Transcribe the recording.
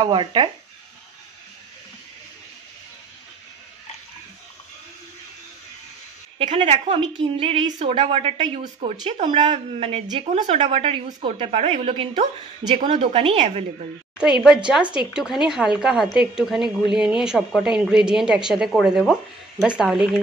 Water. এখানে দেখো আমি কিনলের এই সোডা ওয়াটারটা ইউজ করছি, তোমরা মানে যে কোনো soda water use করতে পারো, এগুলো কিন্তু যে কোনো দোকানেই অ্যাভেলেবল। তো এবার জাস্ট একটুখানি হালকা হাতে একটুখানি গুলিয়ে নিয়ে সবকটা ইনগ্রেডিয়েন্ট একসাথে করে দেবো, ব্যাস তাহলেই কিন্তু।